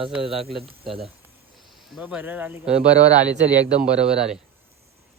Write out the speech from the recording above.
असं लागलं दादा. बरोबर आली. बरोबर आले, चल, एकदम बरोबर आले.